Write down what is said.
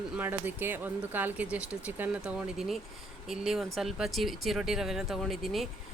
ಮಾಡೋದಕ್ಕೆ ಒಂದು 1/4 ಕೆಜಿಯಷ್ಟು ಚಿಕನ್ನ ತೊಗೊಂಡಿದ್ದೀನಿ. ಇಲ್ಲಿ ಒಂದು ಸ್ವಲ್ಪ ಚಿರೋಟಿ ರವೆನ ತೊಗೊಂಡಿದ್ದೀನಿ.